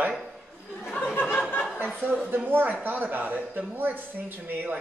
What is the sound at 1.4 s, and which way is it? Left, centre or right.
Chuckle, left.